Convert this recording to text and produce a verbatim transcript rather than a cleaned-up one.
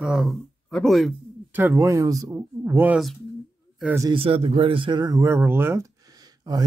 Uh, I believe Ted Williams was, as he said, the greatest hitter who ever lived. Uh,